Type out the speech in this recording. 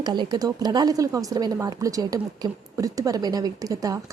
కలయికతో ప్రణాళికలకు అవసరమైన మార్పులు చేయటం ముఖ్యం. వృత్తిపరమైన, వ్యక్తిగత.